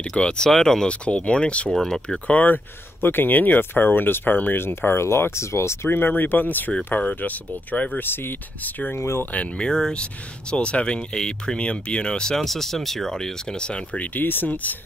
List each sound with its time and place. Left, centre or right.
0.1 s speech: centre; by 5.8 s left
5.9 s speech: left
8.9 s speech: left
9.2 s speech: left
9.7 s speech: centre
14.1 s speech: left